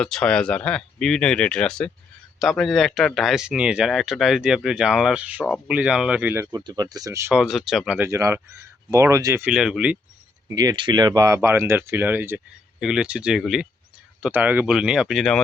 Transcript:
6000, হ্যাঁ, বিভিন্ন রেটের আছে। তো আপনি যদি একটা ডাইস নিয়ে যান, একটা ডাইস দিয়ে আপনি জানলার সবগুলি জানলার ফিলার করতে পারতেছেন, সহজ হচ্ছে আপনাদের জন্য। আর বড় যে ফিলারগুলি, গেট ফিলার বা বারান্দার ফিলার, এই যে এগুলি হচ্ছে যে এগুলি। তো তার আগে বলে নিই, আপনি যদি আমাদের